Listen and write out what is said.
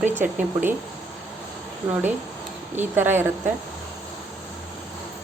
ಚಟ್ನಿ ಪುಡಿ ನೋಡಿ, ಈ ಥರ ಇರುತ್ತೆ.